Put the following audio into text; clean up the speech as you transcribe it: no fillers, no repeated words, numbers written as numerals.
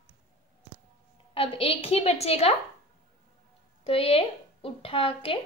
अब एक ही बचेगा तो ये उठा के।